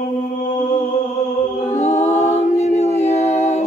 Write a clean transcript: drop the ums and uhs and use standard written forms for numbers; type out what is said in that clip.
Domne miluiește.